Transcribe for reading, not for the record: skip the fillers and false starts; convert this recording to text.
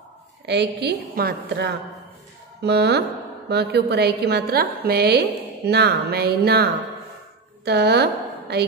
ऐ की मात्रा। म, म के ऊपर ऐ की मात्रा, मैं ना, मैना। त, ऐ।